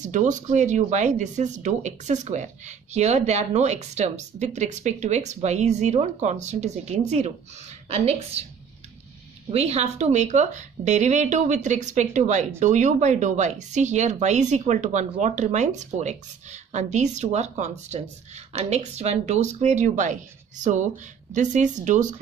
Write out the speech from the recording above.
Dou square u by, this is dou x square. Here there are no x terms. With respect to x, y is 0 and constant is again 0. And next we have to make a derivative with respect to y, dou u by dou y. See here y is equal to 1, what remains? 4x, and these two are constants. And next one, dou square u by, so this is dou square.